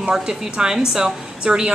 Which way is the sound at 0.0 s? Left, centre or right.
Centre.